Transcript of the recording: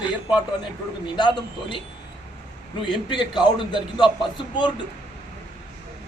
ఏర్పాటు అనేటువంటి నినాదంతో నువ్వు ఎంపిక కావడం జరిగిందో ఆ పసుపు బోర్డు.